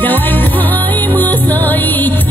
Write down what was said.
Đâu anh hỡi mưa rơi.